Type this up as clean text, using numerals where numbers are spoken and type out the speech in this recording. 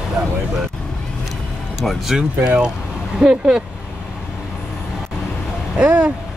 That way, but what, zoom fail.